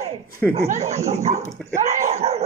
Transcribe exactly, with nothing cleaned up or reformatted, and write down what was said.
Sali!